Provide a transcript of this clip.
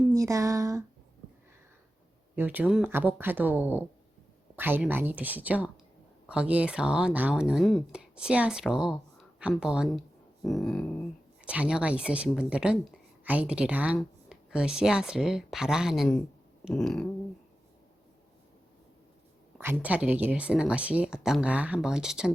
입니다. 요즘 아보카도 과일 많이 드시죠? 거기에서 나오는 씨앗으로 한번 자녀가 있으신 분들은 아이들이랑 그 씨앗을 발아하는 관찰일기를 쓰는 것이 어떤가 한번 추천.